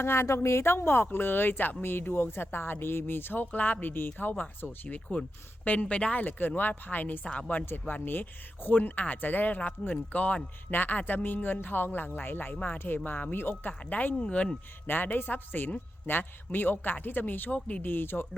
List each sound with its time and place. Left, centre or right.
0.0 s speech: left
7.3 s speech: left
7.6 s speech: left
14.2 s speech: left
14.8 s speech: left
17.9 s speech: left